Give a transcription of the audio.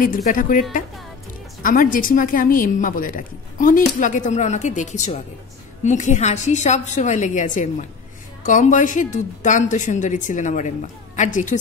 দুর্গা ঠাকুরেরটা। আমার জেঠিমাকে আমি এম্মা বলে ডাকি। অনেক ব্লগে তোমরা ওনাকে দেখেছো আগে। মুখে হাসি সব সময় লেগে আছে এম্মার। কম বয়সে দুর্দান্ত সুন্দরী ছিলেন আমার এম্মা। আর জেঠু।